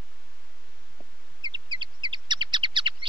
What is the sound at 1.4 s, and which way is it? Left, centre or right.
Bird, centre.